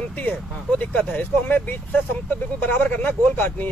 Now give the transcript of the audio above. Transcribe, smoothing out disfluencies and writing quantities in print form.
है तो दिक्कत है। इसको हमें बीच से समतल बिल्कुल बराबर करना, गोल काटनी है।